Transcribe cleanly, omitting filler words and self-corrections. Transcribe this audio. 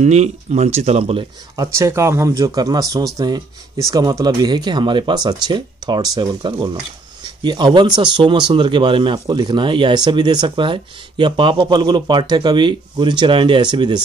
అన్ని మంచి తలంపులే। अच्छे काम हम जो करना सोचते हैं, इसका मतलब यह है कि हमारे पास अच्छे थॉट्स है बोलकर बोलना। ये अवंश सोमसुंदर के बारे में आपको लिखना है, या ऐसे भी दे सकता है, या पापा पलगुलु पाठ्य कवि गुరించి రాయండి, ऐसे भी दे।